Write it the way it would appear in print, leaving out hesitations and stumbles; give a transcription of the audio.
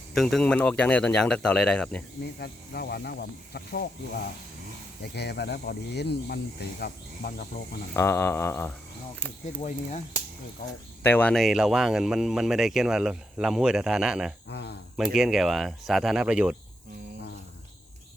ถึงมันออกจากแนวต้นยางดักเต่าอะไรได้ครับเนี่ย นี่ก็เราว่านะว่าสักโชคอยู่ว่า แค่ไปแล้วพอดีเห็นมันตีกับบางกับโลกมันน่ะ อ๋ออ๋ออ๋ออ๋อ เราคิดไว้นี่นะคือเขา แต่ว่าในระหว่างกันมันไม่ได้เขียนว่าลำห้วยสาธารณะนะ อ่า มันเขียนแค่ว่าสาธารณประโยชน์ อ่า